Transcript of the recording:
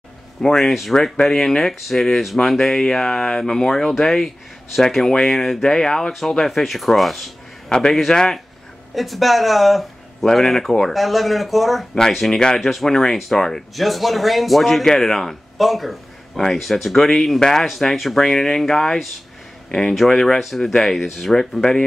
Good morning, this is Rick, Betty and Nick's. It is Monday, Memorial Day, second weigh-in of the day. Alex, hold that fish across. How big is that? It's about 11 and a quarter. About 11 and a quarter. Nice, and you got it just when the rain started. Just when the rain started. What'd you get it on? Bunker. Nice. That's a good eating bass. Thanks for bringing it in, guys. And enjoy the rest of the day. This is Rick from Betty.